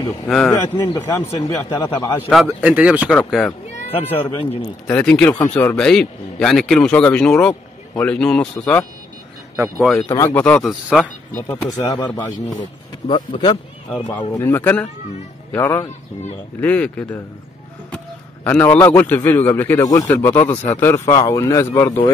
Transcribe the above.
نبيع 2 ب5، نبيع 3 ب10. طب انت جايب الشكاره بكام؟ 45 جنيه. 30 كيلو ب 45، يعني الكيلو مش واقع بجنيه وربع ولا جنيه ونص، صح؟ طب كويس. انت معاك بطاطس صح؟ بطاطس ب 4 جنيه وربع. بكام؟ 4 وربع. من مكانها؟ يا راجل ليه كده؟ أنا والله قلت في فيديو قبل كده، قلت البطاطس هترفع والناس برضو.